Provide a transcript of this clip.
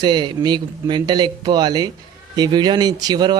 మీకు మెంటల్ ఎక్కిపోవాలి. ఈ వీడియోని చివరి.